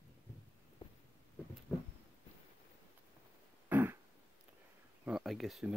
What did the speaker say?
Well, I guess you